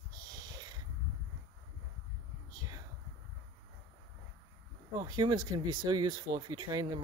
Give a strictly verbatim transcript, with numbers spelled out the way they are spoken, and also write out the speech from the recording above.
Yeah. Oh, humans can be so useful if you train them.